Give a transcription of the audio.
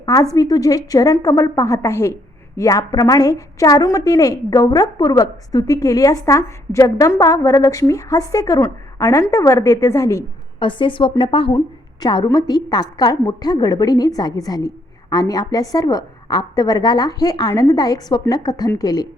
आज मी तुझे चरणकमल पाहत आहे. याप्रमाणे चारुमतीने गौरवपूर्वक स्तुती केली असता जगदंबा वरलक्ष्मी हास्य करून अनंत वरदेते झाली. असे स्वप्न पाहून चारुमती तात्काळ मोठ्या गडबडीने जागी झाली आणि आपल्या सर्व आप्तवर्गाला हे आनंददायक स्वप्न कथन केले.